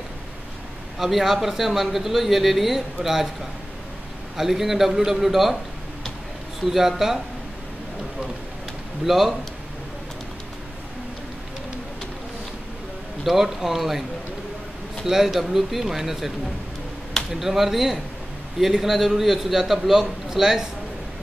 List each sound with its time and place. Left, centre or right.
0.9 s speech: centre
4.4 s a man's voice: centre
6.7 s a man's voice: centre
9.0 s speech: centre
13.2 s speech: centre
15.0 s a man's voice: centre